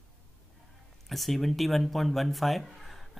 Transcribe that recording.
71.15।